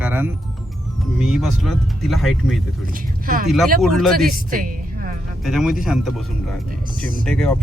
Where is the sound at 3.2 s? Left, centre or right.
Right.